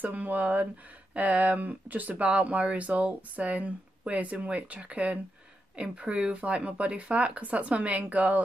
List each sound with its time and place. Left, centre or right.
0.0 s speech: right